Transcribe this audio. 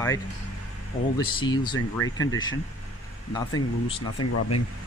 All the seals in great condition, nothing loose, nothing rubbing.